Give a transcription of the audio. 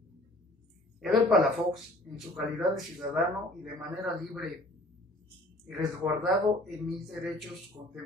Heber Palafox, en su calidad de ciudadano y de manera libre y resguardado en mis derechos.